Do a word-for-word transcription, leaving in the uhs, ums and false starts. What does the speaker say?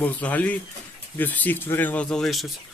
Взагалі без всіх тварин вас залишать.